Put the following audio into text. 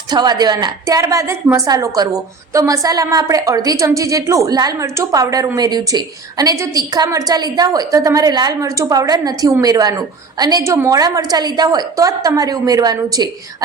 થવા દેવાના, ત્યારબાદ જ મસાલો કરવો. તો મસાલામાં આપણે અડધી ચમચી જેટલું લાલ મરચું પાવડર ઉમેર્યું છે અને જો તીખા મરચાં લીધા હોય તો તમારે લાલ મરચું પાવડર નથી ઉમેરવાનું અને જો મોળા મરચાં લીધા હોય તો જ તમારે ઉમેરવાનું છે.